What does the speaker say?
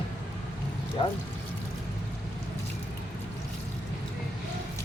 Yan.